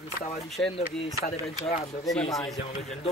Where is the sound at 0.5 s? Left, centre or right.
Centre.